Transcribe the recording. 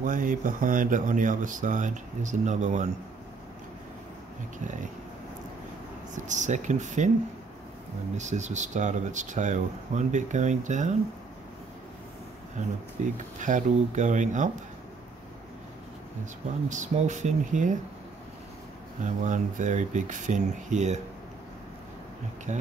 Way behind it on the other side is another one. Okay, it's its second fin, and this is the start of its tail. One bit going down and a big paddle going up. There's one small fin here and one very big fin here. Okay.